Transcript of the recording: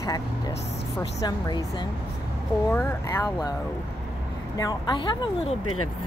Cactus for some reason, or aloe. Now, I have a little bit of